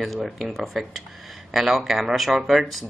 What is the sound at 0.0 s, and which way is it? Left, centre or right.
Speech, centre.